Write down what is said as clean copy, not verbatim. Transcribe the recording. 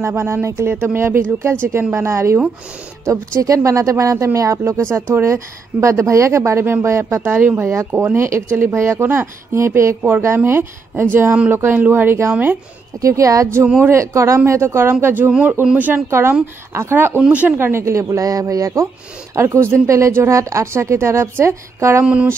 बनाने के लिए। तो मैं अभी लोकल चिकन बना रही हूँ। तो चिकन बनाते बनाते मैं आप लोग के साथ थोड़े भैया के बारे में बता रही हूँ भैया कौन है। एक्चुअली भैया को ना यहीं पे एक प्रोग्राम है जो हम लोग का लुहारी गांव में, क्योंकि आज झुमुर है, करम है, तो करम का झुमुर उन्मोचन, करम अखड़ा उन्मोचन करने के लिए बुलाया है भैया को। और कुछ दिन पहले जोरहाट आटसा की तरफ से करम उन्मोचन।